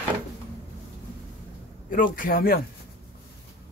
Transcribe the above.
이렇게 하면.